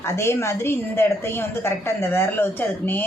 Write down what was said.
அதே மாதிரி இந்த இடத்தையும் வந்து கரெக்டாக இந்த விரலை வச்சு அதுக்கு.